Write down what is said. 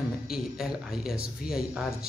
MALIS VIRGINIA।